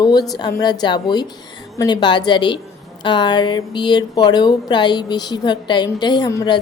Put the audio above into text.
রোজ আমরা যাবই মানে বাজারে। আর বিয়ের পরেও প্রায় বেশিরভাগ টাইমটাই আমরা।